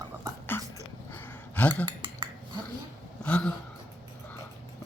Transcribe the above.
아가. 아가.